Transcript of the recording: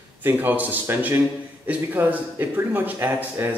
Thing called suspension is because it pretty much acts as